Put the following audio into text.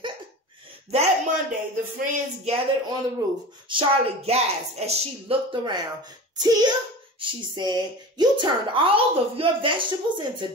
That Monday, the friends gathered on the roof. Charlotte gasped as she looked around. "Tia," she said, "you turned all of your vegetables into